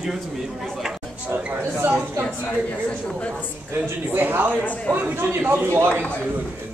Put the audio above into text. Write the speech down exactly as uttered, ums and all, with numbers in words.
Give it to me because like. The soft computer virtual. And Junior, Wait, how is? Junior, can you log into and, and.